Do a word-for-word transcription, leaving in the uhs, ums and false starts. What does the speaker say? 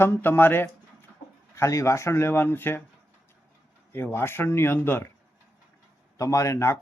તમારે ખાલી વાસણ લેવાનું છે. એ વાસણની અંદર તમારે નાખ.